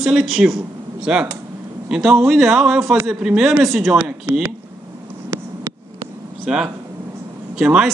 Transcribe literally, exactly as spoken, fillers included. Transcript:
Seletivo, certo? Então o ideal é eu fazer primeiro esse join aqui, certo? Que é mais